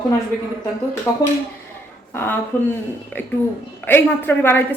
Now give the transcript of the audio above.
কখন আসবে কি বৃত্তান্ত। তো তখন ফোন একটু এই মাত্র আমি বাড়াইতে।